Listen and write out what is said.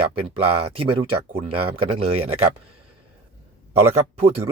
เป็นปลาที่ไม่รู้จักคุณน้ำกันนักเลยนะครับ เอาละครับพูดถึง